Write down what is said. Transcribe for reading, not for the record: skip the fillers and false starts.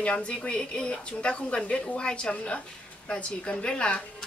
Nhóm GQXY chúng ta không cần viết U2 chấm nữa và chỉ cần viết là.